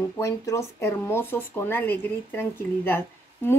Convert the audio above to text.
Encuentros hermosos con alegría y tranquilidad.